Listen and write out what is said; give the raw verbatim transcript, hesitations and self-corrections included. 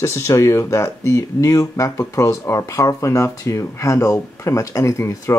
Just to show you that the new MacBook Pros are powerful enough to handle pretty much anything you throw.